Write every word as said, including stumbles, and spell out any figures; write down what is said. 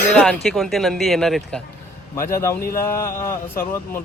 आणखी कोणते नंदी येणार आहेत का? माझ्या दावणीला अ, सर्वात.